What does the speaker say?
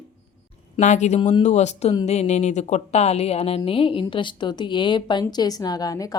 నాకు ఇది ముందు వస్తుంది, నేను ఇది కుట్టాలి అని ఇంట్రెస్ట్ తోటి ఏ పని చేసినా కానీ.